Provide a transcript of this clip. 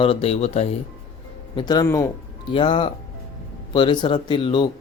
दैवत आहे. मित्रांनो, या परिसरातील लोक.